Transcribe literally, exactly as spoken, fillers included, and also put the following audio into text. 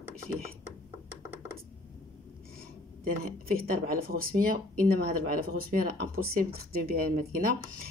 فيه فيه حتى أربعة آلاف وخمسمية، إنما هاد أربعة آلاف وخمسمية راه impossible تخدم بها الماكينة.